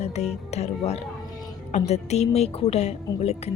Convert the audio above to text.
தருவார். அந்த தீமை கூட உங்களுக்கு.